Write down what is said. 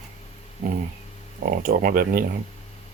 อ๋อจะออกมาแบบนี้นะครับ